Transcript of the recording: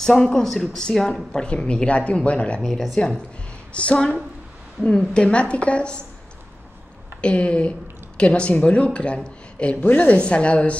Son construcción, por ejemplo, Migratium, bueno, las migraciones, son temáticas que nos involucran. El vuelo desalado es